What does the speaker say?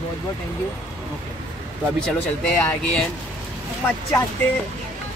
बहुत बहुत thank you. तो अभी चलो चलते हैं आगे एंड मचाते।